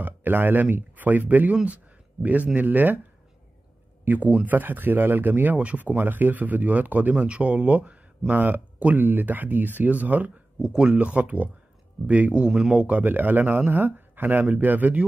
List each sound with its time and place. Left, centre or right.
0.0 s speech: right
4.0 s speech: right
10.6 s speech: centre